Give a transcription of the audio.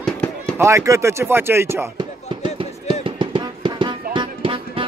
Hai, Cătă, ce faci aici?